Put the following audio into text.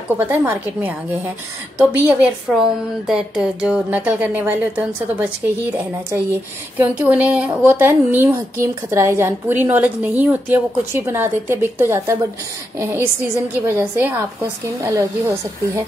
आपको पता है मार्केट में आ गए हैं। तो be aware from that, जो नकल करने वाले होते हैं उनसे तो बच के ही रहना चाहिए, क्योंकि उन्हें वो होता है नीम हकीम खतराए जान, पूरी नॉलेज नहीं होती है, वो कुछ ही बना देते हैं, बिक तो जाता है, बट इस रीज़न की वजह से आपको स्किन एलर्जी हो सकती है।